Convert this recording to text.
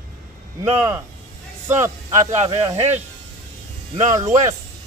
Nan sant atravè Hinche, nan lwès.